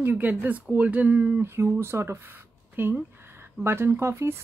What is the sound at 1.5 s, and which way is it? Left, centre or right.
Speech, right.